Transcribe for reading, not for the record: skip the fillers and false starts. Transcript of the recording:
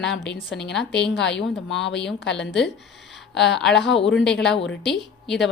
அப்படின்னு சொன்னீங்கன்னா தேங்காயும் இந்த மாவையும் கலந்து அழகாக உருண்டைகளாக உருட்டி இதை.